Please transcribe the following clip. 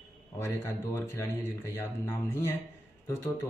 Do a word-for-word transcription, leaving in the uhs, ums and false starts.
और एक आध दो और खिलाड़ी हैं जिनका याद नाम नहीं है दोस्तों। तो।